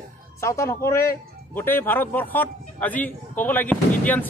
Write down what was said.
চাওতালসকলে গোটেই ভাৰতবৰ্ষত আজি ক'ব লাগিলে ইণ্ডিয়ান।